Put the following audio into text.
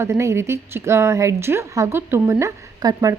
ಅದನ್ನು ಈ ರೀತಿ ಚಿಕ್ಕ ಹೆಡ್ಜ್ ಹಾಗೂ ತುಂಬನ್ನು ಕಟ್.